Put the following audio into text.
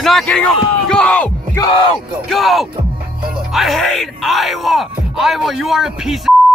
Not getting over. Go! Go! Go! I hate Iowa! Iowa, you are a piece of.